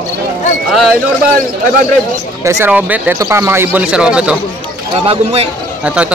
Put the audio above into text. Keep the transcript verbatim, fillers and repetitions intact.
Ah, normal, five hundred. Kay Sir Obet, ito pa mga ibon ni Sir Obet oh. Ah, bago mo eh. Ito, ito.